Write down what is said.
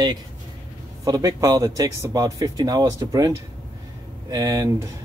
For the big part, it takes about 15 hours to print, and